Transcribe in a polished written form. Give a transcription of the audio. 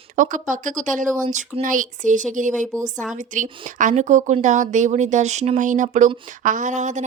ఒక పక్కకు తలలు వంచుకున్నాయి. శేషగిరి వైపు సావిత్రి అనుకోకుండా దేవుని దర్శనమైనప్పుడు ఆరాధన.